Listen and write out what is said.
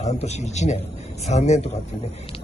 半年、1年、3年とかっていうね。